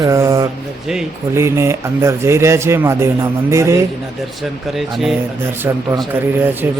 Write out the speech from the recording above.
અંદર જઈ ખોલીને અંદર જઈ રહ્યા છે મહાદેવના મંદિરે. મહાદેવજીના દર્શન કરે છે અને દર્શન પણ કરી રહ્યા છે.